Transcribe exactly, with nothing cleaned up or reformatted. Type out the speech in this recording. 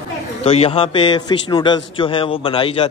तो यहाँ पे फ़िश नूडल्स जो हैं वो बनाई जाती।